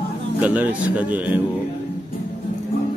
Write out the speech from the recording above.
Colour इसका जो है वो।